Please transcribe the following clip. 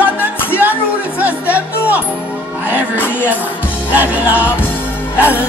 And them see Unruly Fest, them know. Every day, man, level up, level.